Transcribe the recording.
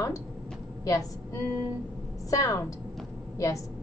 Yes, N sound. Yes.